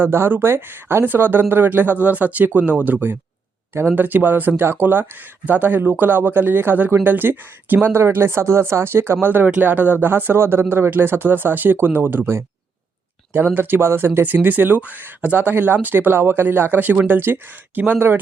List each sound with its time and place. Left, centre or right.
0.0 s speech: right
9.2 s speech: right
13.3 s speech: right